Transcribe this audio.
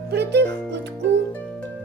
Притих в кутку.